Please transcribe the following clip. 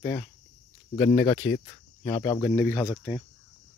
हैं गन्ने का खेत, यहाँ पे आप गन्ने भी खा सकते हैं।